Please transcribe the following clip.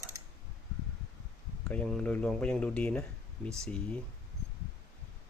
ก็ยังโดยรวมก็ยังดูดีนะ มีสี